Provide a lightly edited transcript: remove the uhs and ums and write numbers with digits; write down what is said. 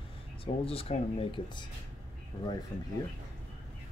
So we'll just kind of make it right from here.